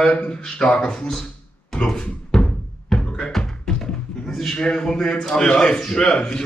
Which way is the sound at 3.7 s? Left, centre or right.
Centre.